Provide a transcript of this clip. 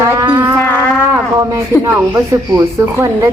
สวัสดีค่ะ พ่อแม่พี่น้องบ่สุผู้สุคนเด้อ